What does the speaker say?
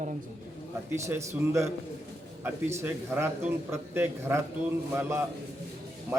अतिशय सुंदर, अतिशय घरातून, प्रत्येक घरातून मला.